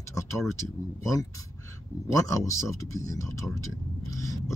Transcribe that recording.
Authority. We want ourselves to be in authority. But